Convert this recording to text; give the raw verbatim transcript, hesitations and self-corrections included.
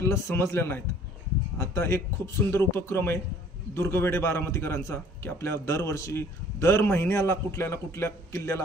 आपल्याला समजल्या नाहीत. आता एक खूप सुंदर उपक्रम आहे दुर्गवेडे बारामतीकरांचा की आपल्या दरवर्षी दर महिन्याला कुठल्या ना कुठल्या किल्ल्याला.